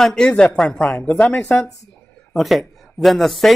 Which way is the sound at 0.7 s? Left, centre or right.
Left.